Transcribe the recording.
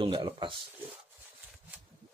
nggak lepas.